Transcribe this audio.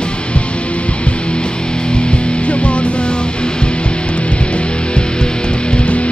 Come on now.